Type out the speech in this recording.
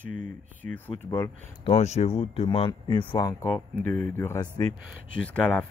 Sur football. Donc je vous demande une fois encore de rester jusqu'à la fin.